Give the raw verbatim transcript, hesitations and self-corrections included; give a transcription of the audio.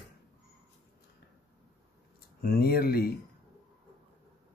Nearly.